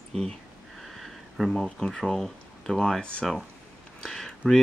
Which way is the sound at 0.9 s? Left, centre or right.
Centre.